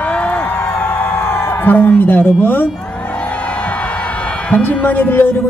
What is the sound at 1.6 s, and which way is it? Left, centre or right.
A man's voice, left.